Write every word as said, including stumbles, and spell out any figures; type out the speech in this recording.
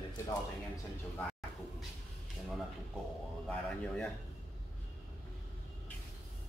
Sẽ đo cho anh em xem chiều dài cục, xem nó là cục cổ dài bao nhiêu nhé.